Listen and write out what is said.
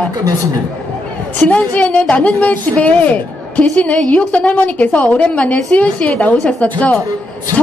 끝났습니다. 지난주에는 나눔의 집에 계시는 이옥선 할머니께서 오랜만에 수유시에 나오셨었죠.